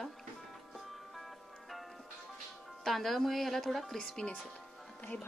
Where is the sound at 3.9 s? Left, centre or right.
Centre.